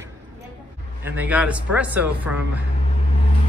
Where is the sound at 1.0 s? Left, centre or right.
Centre.